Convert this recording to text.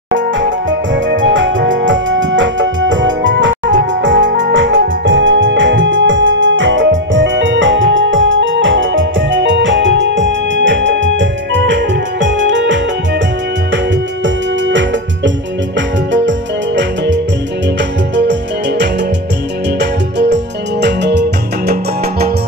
(no speech)